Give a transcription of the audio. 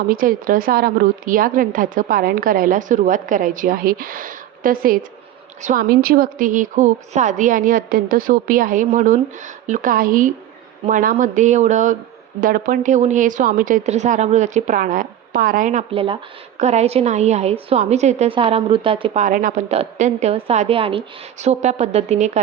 स्वामीचरित्र सारामृत या ग्रंथाचं पारायण करायला सुरुवात करायची आहे. तसेच स्वामींची भक्ती ही खूप साधी आणि अत्यंत सोपी आहे, म्हणून काही मनामध्ये एवढं दडपण ठेवून हे स्वामीचरित्र सारामृताचे पारायण आपल्याला करायचे नाही आहे. स्वामीचरित्र सारामृताचे पारायण आपण अत्यंत साधे आणि सोप्या पद्धतीने.